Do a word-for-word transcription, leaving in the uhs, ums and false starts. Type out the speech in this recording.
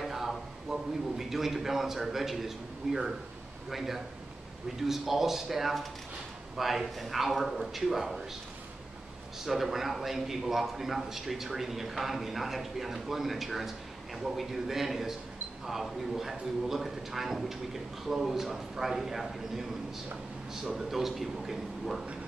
Uh, what we will be doing to balance our budget is we are going to reduce all staff by an hour or two hours so that we're not laying people off, putting them out in the streets, hurting the economy, and not have to be on unemployment insurance. And what we do then is uh, we will ha- we will look at the time in which we can close on Friday afternoons so that those people can work.